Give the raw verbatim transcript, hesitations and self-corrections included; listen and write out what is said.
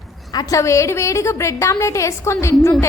అట్లా వేడి వేడిగా బ్రెడ్ ఆమ్లెట్ వేసుకొని తింటుంటే.